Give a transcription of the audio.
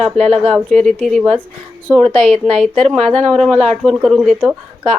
आपल्याला गावचे रीतिरिवाज सोडता येत नाही. तर माझा नवरा मला आठवण करून देतो का.